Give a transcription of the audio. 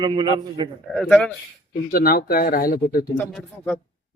तुमचं नाव काय, राहायला कुठे तुम्ही? सम्राट चौकात.